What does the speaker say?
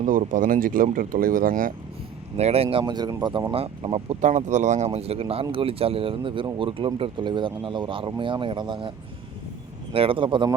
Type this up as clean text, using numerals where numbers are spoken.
ஒரு 15 கிலோமீட்டர் தொலைவு தாங்க. இந்த இடம் எங்கே அமைஞ்சிருக்குன்னு பார்த்தோம்னா நம்ம புத்தானத்தில் தாங்க அமைஞ்சிருக்கு. 4 வழிச்சாலையிலேருந்து வெறும் 1 கிலோமீட்டர் தொலைவு தாங்க. நல்ல ஒரு அருமையான இடம் தாங்க. இந்த இடத்துல பார்த்தோம்னா.